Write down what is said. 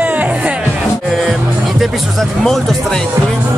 I tempi sono stati molto stretti.